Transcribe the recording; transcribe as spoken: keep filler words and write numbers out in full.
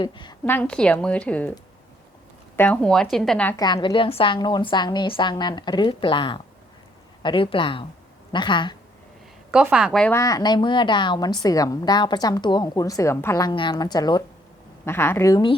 นั่งเขี่ยมือถือ แต่หัวจินตนาการไปเรื่องสร้างโน่นสร้างนี่สร้างนั่นหรือเปล่า หรือเปล่านะคะ ก็ฝากไว้ว่าในเมื่อดาวมันเสื่อม ดาวประจำตัวของคุณเสื่อมพลังงานมันจะลด นะคะ หรือมี